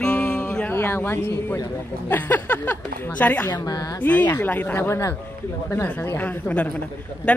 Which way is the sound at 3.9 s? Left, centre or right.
Left.